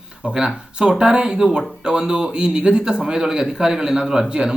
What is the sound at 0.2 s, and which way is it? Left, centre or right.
A man's voice, centre.